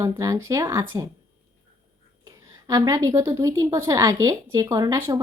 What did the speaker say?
যন্ত্রাংশে আছে। আমরা বিগত 2-3 বছর আগে যে করোনার সময়।